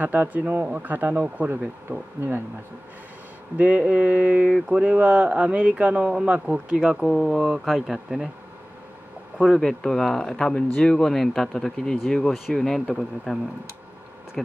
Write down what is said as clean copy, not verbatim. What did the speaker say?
形の型のコルベットになります。で、これはアメリカの、国旗がこう書いてあってね、コルベットが多分15年経った時に15周年ってことで多分つけ